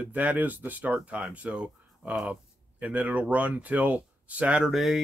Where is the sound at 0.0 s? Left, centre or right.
Right.